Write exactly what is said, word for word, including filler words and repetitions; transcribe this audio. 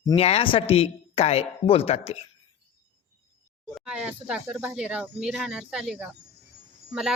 न्यायासाठी काय बोलतात ते. माया सुधाकर भालेराव, मी राहणार सालेगाव. मला.